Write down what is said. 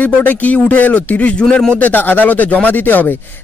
রিপোর্টে কি উঠে এলো 30 জুনের মধ্যে তা আদালতে জমা দিতে হবে।